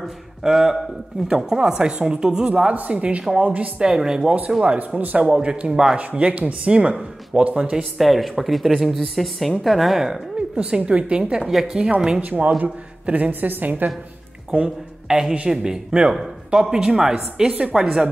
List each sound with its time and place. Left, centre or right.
0.0 s a man's voice: centre
4.7 s speech: right
5.2 s speech: centre
5.9 s speech: right
8.0 s speech: centre
10.3 s speech: centre
12.2 s speech: right
15.0 s a man's voice: centre